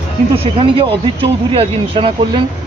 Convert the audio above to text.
কিন্তু সেখানে গিয়ে অধীর চৌধুরী আজকে নিশানা করলেন।